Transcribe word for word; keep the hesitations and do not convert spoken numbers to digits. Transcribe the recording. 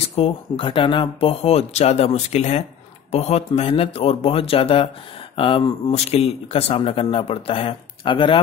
इसको घटाना बहुत ज़्यादा मुश्किल है, बहुत मेहनत और बहुत ज़्यादा मुश्किल का सामना करना पड़ता है। अगर आप।